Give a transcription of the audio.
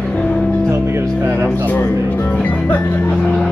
Tell him to get his fat I'm sorry, Charles.